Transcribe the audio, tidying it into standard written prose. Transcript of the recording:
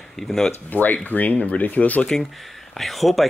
Even though it's bright green and ridiculous looking, I hope I